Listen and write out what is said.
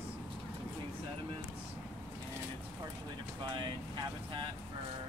To clean sediments, and it's partially to provide habitat for